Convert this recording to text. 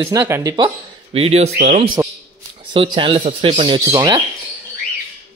கண்டிப்பாக வீடியோஸ் வரும். ஸோ சேனலை சப்ஸ்கிரைப் பண்ணி வச்சுக்கோங்க.